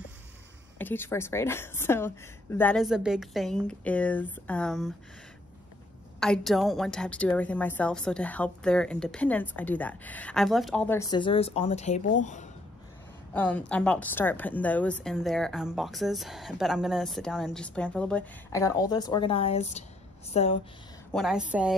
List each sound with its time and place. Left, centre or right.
0.7 s a woman's voice: centre
6.1 s a woman's voice: centre; by 12.4 s left
13.3 s a woman's voice: centre
21.1 s a woman's voice: centre